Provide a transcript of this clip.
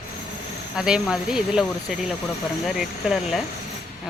அதே மாதிரி இதில் ஒரு செடியில் கூட பாருங்கள், ரெட் கலரில்.